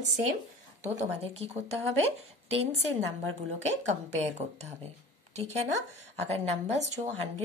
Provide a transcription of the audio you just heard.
Same. তো তোমাদের কি করতে হবে? টেন্সের নাম্বারগুলোকে কম্পেয়ার করতে হবে, ठीक है ना? अगर नंबर्स जो 100।